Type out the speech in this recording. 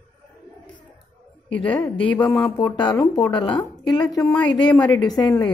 இதை தீபமாக போட்டாலும் போடலாம், இல்லை சும்மா இதே மாதிரி டிசைனில்.